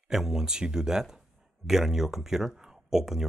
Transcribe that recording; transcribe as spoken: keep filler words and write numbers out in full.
And once you do that, get on your computer, open your